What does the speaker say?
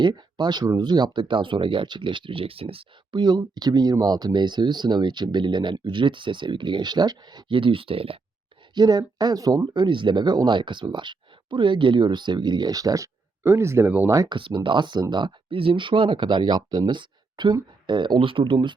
Başvurunuzu yaptıktan sonra gerçekleştireceksiniz. Bu yıl 2026 MSÜ sınavı için belirlenen ücret ise sevgili gençler 700 TL. Yine en son ön izleme ve onay kısmı var. Buraya geliyoruz sevgili gençler. Ön izleme ve onay kısmında aslında bizim şu ana kadar yaptığımız tüm oluşturduğumuz